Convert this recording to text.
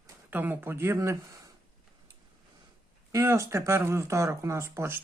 Тому подібне. І ось тепер вівторок у нас почта.